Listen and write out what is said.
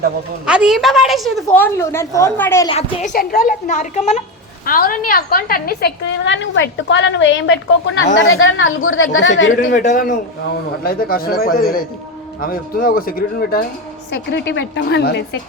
అది ఈమె పడేసింది ఫోన్లు, నేను ఫోన్ పడేయాలి. అది చేసి ఎన్ని రోజులు అవుతుంది హారిక మనం? అవును, నీ అకౌంట్ అన్ని సెక్యూర్ గా నువ్వు పెట్టుకోవాలి. నువ్వు ఏం పెట్టుకోకుండా అందరి దగ్గర, నలుగురు దగ్గర సెక్యూరిటీని పెట్టాలా నువ్వు? అట్లయితే కష్టం అవుతుంది. ఆమె చెప్తుంది ఒక సెక్యూరిటీని పెట్టాలి. సెక్యూరిటీ పెట్టమని.